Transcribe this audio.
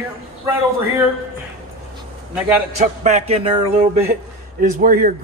Right over here, and I got it tucked back in there a little bit, is where your